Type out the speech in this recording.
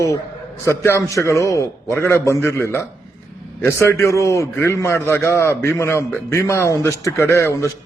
ಸತ್ಯಾಂಶಗಳು ಹೊರಗಡೆ ಬಂದಿರಲಿಲ್ಲ. SIT ಅವರು ಗ್ರಿಲ್ ಮಾಡಿದಾಗ ಭೀಮಾ ಒಂದಷ್ಟು ಕಡೆ ಒಂದಷ್ಟು.